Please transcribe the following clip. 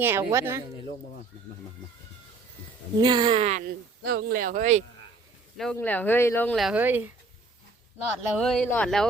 แงะออกเบิดนะ นี่ ลงมา มา มา มา มา งาน ลงแล้วเฮ้ย ลงแล้วเฮ้ย ลงแล้วเฮ้ย รอดแล้วเฮ้ย รอดแล้ว